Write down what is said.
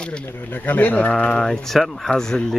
ئای چەند حەزل.